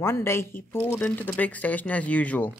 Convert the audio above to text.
One day he pulled into the big station as usual.